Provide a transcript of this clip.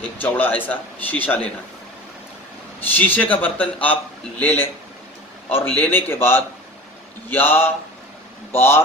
एक चौड़ा ऐसा शीशा लेना है। शीशे का बर्तन आप ले लें और लेने के बाद या बार।